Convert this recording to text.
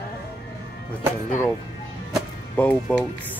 With the little bow boats.